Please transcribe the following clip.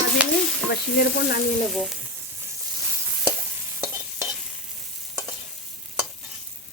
ভাজিনি, এবার সিমের উপর নামিয়ে নেব।